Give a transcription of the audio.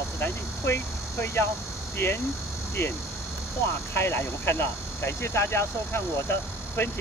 持弹性，推推腰，点点化开来，有没有看到？感谢大家收看我的分解。